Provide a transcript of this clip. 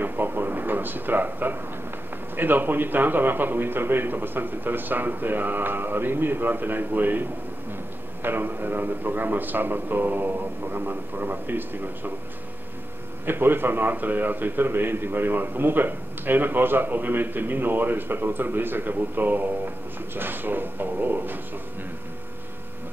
Un po' di cosa si tratta. E dopo ogni tanto avevamo fatto un intervento abbastanza interessante a Rimini durante Night Wave, era nel programma il sabato, programma artistico, insomma. E poi fanno altri interventi in vari modi. Comunque è una cosa ovviamente minore rispetto all'Hotel Blister, che ha avuto un successo favoloso, insomma.